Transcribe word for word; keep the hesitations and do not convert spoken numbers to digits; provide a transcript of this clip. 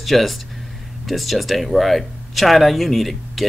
Just, this just ain't right. China, you need to get